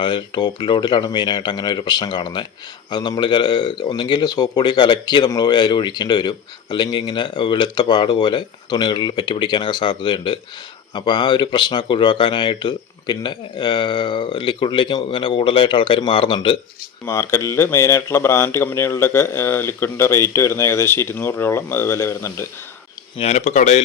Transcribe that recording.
Top ലോഡിലാണ് മെയിനായിട്ട് അങ്ങനെ ഒരു പ്രശ്നം കാണുന്നത്. അത് നമ്മൾ ഒന്നെങ്കിൽ സോപ്പ് പൊടി കലക്കി നമ്മൾ അതിൽ ഒഴിക്കേണ്ടി വരും, അല്ലെങ്കിൽ ഇങ്ങനെ വെളുത്ത പാട് പോലെ തുണികളിൽ പറ്റി പിടിക്കാനൊക്കെ സാധ്യതയുണ്ട്. അപ്പോൾ ആ ഒരു പ്രശ്നമൊക്കെ ഒഴിവാക്കാനായിട്ട് പിന്നെ ലിക്വിഡിലേക്ക് ഇങ്ങനെ കൂടുതലായിട്ട് ആൾക്കാർ മാറുന്നുണ്ട്. മാർക്കറ്റിൽ മെയിനായിട്ടുള്ള ബ്രാൻഡ് കമ്പനികളുടെയൊക്കെ ലിക്വിഡിന്റെ റേറ്റ് വരുന്നത് ഏകദേശം 200 രൂപയോളം വില വരുന്നുണ്ട്. ഞാനിപ്പോൾ കടയിൽ.